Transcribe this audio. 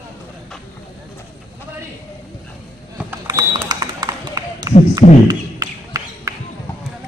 6-3.